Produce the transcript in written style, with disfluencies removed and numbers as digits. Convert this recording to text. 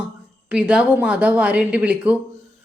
പിതാവോ മാതാവോ ആരേണ്ടി വിളിക്കൂ.